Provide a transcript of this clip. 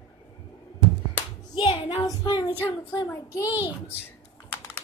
Yeah, now it's finally time to play my games.